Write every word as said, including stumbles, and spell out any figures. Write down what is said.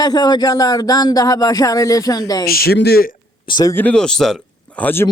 Hocalardan daha başarılısın deyin. Şimdi sevgili dostlar, Hacı